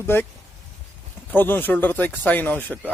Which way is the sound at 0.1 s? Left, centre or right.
Left.